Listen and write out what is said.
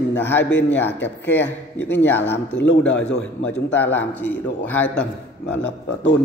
Là hai bên nhà kẹp khe, những cái nhà làm từ lâu đời rồi mà chúng ta làm chỉ độ 2 tầng và lập tôn.